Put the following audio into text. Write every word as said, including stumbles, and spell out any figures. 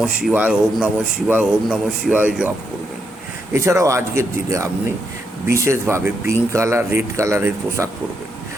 শিবায়, ওম নম শিবায়, ওম নম শিবায় জপ করবেন। এছাড়াও আজকের দিনে আপনি বিশেষভাবে pink colour, red কালারের পোশাক পরবেন।